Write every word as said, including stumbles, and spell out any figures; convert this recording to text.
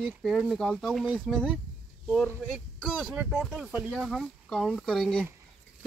एक पेड़ निकालता हूँ मैं इसमें से और एक उसमें टोटल फलियाँ हम काउंट करेंगे।